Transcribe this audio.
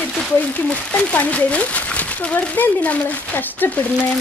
പോയി എനിക്ക് മുട്ടൻ പണി തരും. അപ്പോൾ വെറുതെ എന്തിനാ നമ്മൾ കഷ്ടപ്പെടുന്നത്?